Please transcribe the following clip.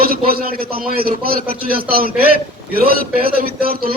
రోజు భోజనానికి 95 రూపాయలు ఖర్చు చేస్తా ఉంటే ఈ రోజు పేద విద్యార్థులను.